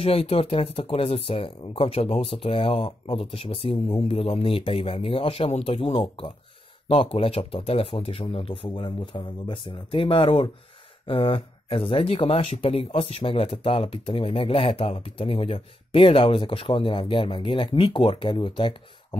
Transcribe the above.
Ázsiai történetet, akkor ez össze kapcsolatban hozható-e a adott esetben a Hun birodalom népeivel. Még azt sem mondta, hogy hunokkal. Na, akkor lecsapta a telefont, és onnantól fogva nem volt hajlandó beszélni a témáról. Ez az egyik, a másik pedig azt is meg lehetett állapítani, vagy meg lehet állapítani, hogy például ezek a skandináv germán gének mikor kerültek a